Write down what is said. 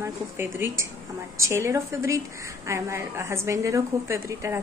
আমার খুব ফেভারিট, আমার ছেলেরও ফেভারিট আর আমার হাজব্যান্ডেরও খুব ফেভারিট। আর